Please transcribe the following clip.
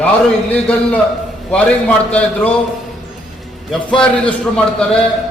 ಯಾರು illegal quarrying ಮಾಡ್ತಾ ಇದ್ರು, FIR register ಮಾಡ್ತಾರೆ.